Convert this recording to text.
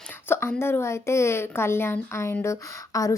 So అందరూ అయితే Kalyan and ఆరు.